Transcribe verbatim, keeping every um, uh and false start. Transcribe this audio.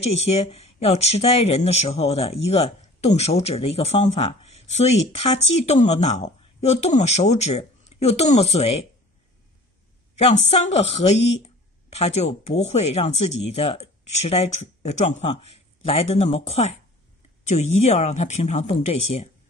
这些要痴呆人的时候的一个动手指的一个方法。所以他既动了脑，又动了手指，又动了嘴，让三个合一，他就不会让自己的痴呆状况来的那么快。就一定要让他平常动这些。